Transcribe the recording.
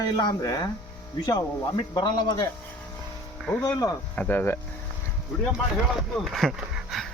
ಇಲ್ಲ ಅಂದ್ರೆ ವಿಷ ವಾಮಿಟ್ ಬರಲ್ಲ ಅವಾಗ, ಹೌದಾ ಇಲ್ಲ? ಅದೇ ಅದೇ. ವಿಡಿಯೋ ಮಾಡಿ ಹೇಳೋದು.